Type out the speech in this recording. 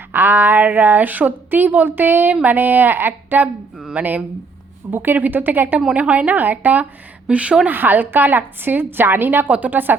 আর সত্যি বলতে মানে একটা মানে বুকের ভিতর থেকে একটা মনে হয় না, একটা ভীষণ হালকা লাগছে। জানি না কতটা।